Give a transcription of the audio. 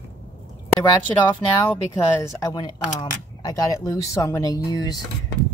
The ratchet off now because I got it loose, so I'm going to use